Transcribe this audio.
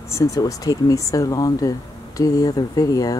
Since it was taking me so long to do the other video,